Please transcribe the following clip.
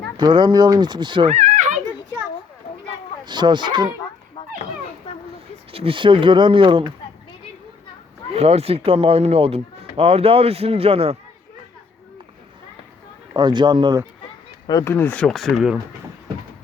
Göremiyorum hiçbir şey. Şaşkın. Hiçbir şey göremiyorum. Gerçekten maymun oldum. Arda abisinin canı. Ay canları. Hepinizi çok seviyorum.